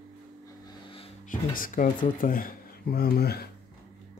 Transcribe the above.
Wszystko tutaj mamy.